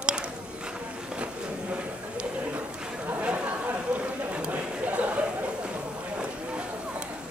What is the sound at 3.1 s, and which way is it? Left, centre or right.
Chatter, right.